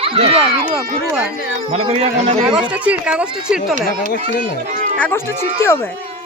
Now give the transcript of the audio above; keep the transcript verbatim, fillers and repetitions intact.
ঘুরুয়া ঘুরুয়া ঘুরুয়া। ভালো করে। কাগজটা ছিড়, কাগজটা ছিড় তোলে। কাগজ ছিঁড়ে না। কাগজটা ছিঁড়তে হবে।